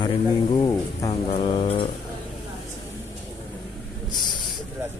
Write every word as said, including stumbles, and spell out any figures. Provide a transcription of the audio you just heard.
Hari Minggu tanggal.